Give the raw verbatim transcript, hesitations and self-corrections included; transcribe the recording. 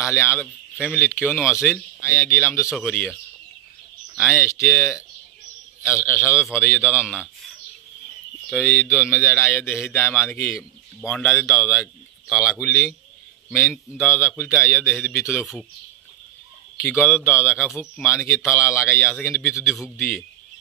খালি আর ফ্যামিলিত কেউ নো আছিল। আইয়া গেলাম তো সকরিয়া আই এসটি এসারের পরে দাঁড়ান না। তো এই দোন মেজে এটা আইয়া দেখি দেয় মানে কি বন্ডারির দরজা তালা খুললি, মেইন দরজা খুলতে আইয়া দেখি ভিতরে ফুক, কি ঘরের দরজা খা ফুক, মানে কি তালা লাগাইয়া আছে কিন্তু ভিতর দিয়ে ফুক দিয়ে।